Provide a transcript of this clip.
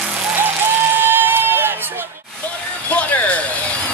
That's what butter, butter.